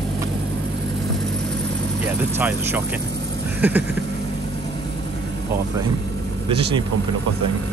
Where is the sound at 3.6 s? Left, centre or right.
Centre.